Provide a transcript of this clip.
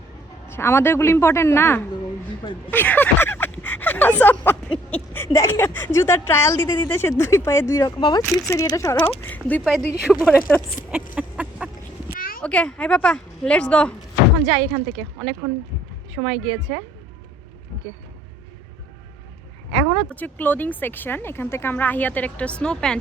আমাদেরগুলো important না। দেখে জুতার ট্রায়াল দিতে দিতে সে দুই পায়ে দুই রকম। বাবা, চিপসের এটা সরাও, দুই পায়ে দুই শু পরে ফেলছে। ওকে, হাই বাবা, let's go. এখন যাই এখান থেকে, অনেকক্ষণ সময় গিয়েছে। ওকে, এখন হচ্ছে ক্লোদিং সেকশন। এখান থেকে আমরা আহিয়াতের একটা স্নো প্যান্ট।